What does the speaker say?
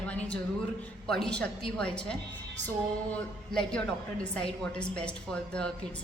કરવાની જરૂર પડી શકતી હોય છે. So let your doctor decide what is best for the kids.